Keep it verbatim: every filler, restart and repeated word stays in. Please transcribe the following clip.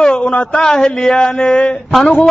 Unataa heliyaane. Anugu.